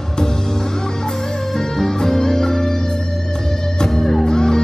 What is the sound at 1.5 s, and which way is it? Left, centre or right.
Music, left.